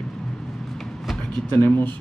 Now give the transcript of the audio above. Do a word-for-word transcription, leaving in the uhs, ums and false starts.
Aquí tenemos.